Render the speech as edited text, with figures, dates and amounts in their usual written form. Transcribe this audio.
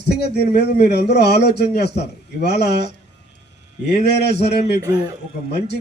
ఖచ్చితంగా దీని మీద మీరు అందరూ ఆలోచన చేస్తారు. ఇవాళ ఏదైనా సరే మీకు ఒక మంచి.